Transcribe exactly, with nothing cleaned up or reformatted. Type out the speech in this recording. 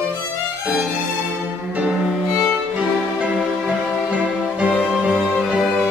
(no speech)